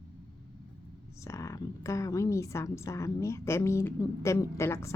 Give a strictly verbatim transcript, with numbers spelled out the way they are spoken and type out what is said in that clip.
สามเก้าไม่มีสามสามเนี่ยแต่มีแต่แต่หลัก